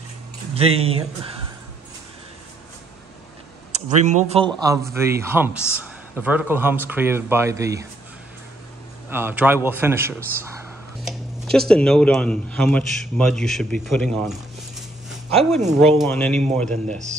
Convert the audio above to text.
The removal of the humps, the vertical humps created by the drywall finishers. Just a note on how much mud you should be putting on. I wouldn't roll on any more than this.